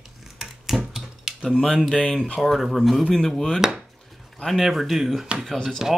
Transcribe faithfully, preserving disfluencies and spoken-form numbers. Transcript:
The mundane part of removing the wood, I never do because it's all